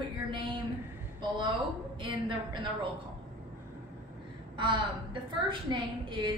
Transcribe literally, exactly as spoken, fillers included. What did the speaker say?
Put your name below in the in the roll call. Um, the first name is.